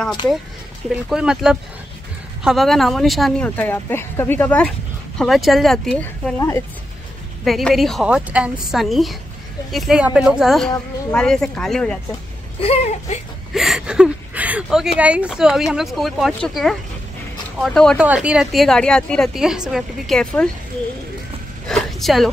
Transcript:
यहाँ पे बिल्कुल मतलब हवा का नामो निशान नहीं होता यहाँ पे, कभी कभार हवा चल जाती है, वरना it's very very hot and sunny, इसलिए यहाँ पे लोग ज़्यादा हमारे जैसे काले हो जाते हैं। ओके गाइस, तो अभी हम लोग स्कूल पहुँच चुके हैं। ऑटो वॉटो आती रहती है, गाड़ियाँ आती रहती है, so we have to be careful. चलो।